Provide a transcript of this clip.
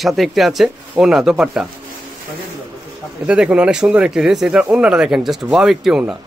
সাথে একটি আছে ওড়না, দোপাট্টা। এটা দেখুন অনেক সুন্দর একটি ড্রেস। এটার ওড়নাটা দেখেন, জাস্ট ওয়াও একটি ওড়না।